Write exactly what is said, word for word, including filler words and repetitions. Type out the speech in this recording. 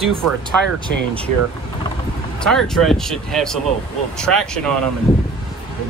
Due for a tire change here. Tire tread should have some little, little traction on them and